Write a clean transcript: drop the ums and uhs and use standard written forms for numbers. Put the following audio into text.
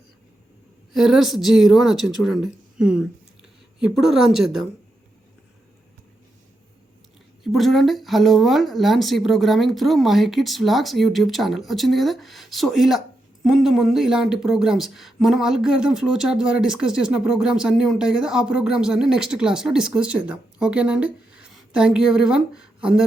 Errors 0 అని వచ్చింది చూడండి. ఇప్పుడు రన్ చేద్దాం. ఇప్పుడు చూడండి, hello world, learn C programming through Mahi Kids Vlogs YouTube channel వచ్చింది కదా. సో ఇలా ముందు ముందు ఇలాంటి ప్రోగ్రామ్స్ మనం algorithm flow chart ద్వారా డిస్కస్ చేసిన ప్రోగ్రామ్స్ అన్నీ ఉంటాయి కదా, ఆ ప్రోగ్రామ్స్ అన్నీ నెక్స్ట్ క్లాస్లో డిస్కస్ చేద్దాం. ఓకేనండి, thank you everyone. అందరూ.